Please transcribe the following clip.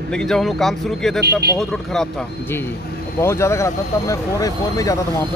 लेकिन जब हम लोग काम शुरू किए थे तब बहुत रोड ख़राब था। जी जी। बहुत ज़्यादा ख़राब था। तब मैं 4x4 में ही जाता था वहाँ।